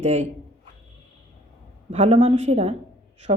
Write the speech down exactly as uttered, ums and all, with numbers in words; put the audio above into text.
দেয়। ভালো মানুষেরা সব।